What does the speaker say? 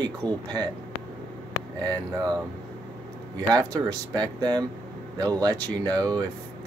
Cool pet. And you have to respect them. They'll let you know if